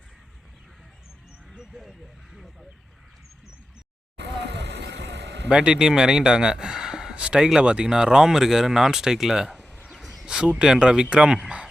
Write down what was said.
Batting team இறங்கிட்டாங்க. ஸ்ட்ரைக்கில் பார்த்தீங்கன்னா ராம் இருக்கார், நான் ஸ்ட்ரைக்கில் சூட் என்ற விக்ரம்.